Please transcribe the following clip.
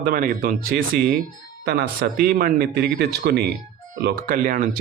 యుద్ధం చేసి తన సతీమణ్ణి తిరిగి తెచ్చుకుని లోక కళ్యాణం.